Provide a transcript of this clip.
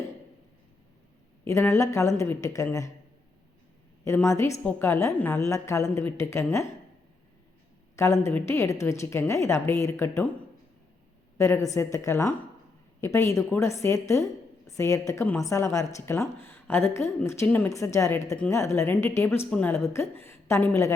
இதை நல்லா கலந்து விட்டுக்கங்க. இது மாதிரி ஸ்போக்கால் நல்லா கலந்து விட்டுக்கங்க. கலந்து விட்டு எடுத்து வச்சுக்கோங்க. இது அப்படியே இருக்கட்டும், பிறகு சேர்த்துக்கலாம். இப்போ இது கூட சேர்த்து செய்யறதுக்கு மசாலா அரைச்சிக்கலாம். அதுக்கு சின்ன மிக்சர் ஜார் எடுத்துக்கோங்க. அதில் 2 டேபிள் ஸ்பூன் அளவுக்கு தனி மிளகாய்.